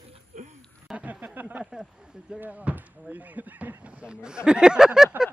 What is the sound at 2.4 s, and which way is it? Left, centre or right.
Speech, right.